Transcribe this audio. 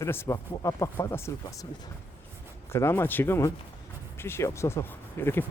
스트레스 받고 압박받았을 것 같습니다. 그나마 지금은 빚이 없어서 이렇게.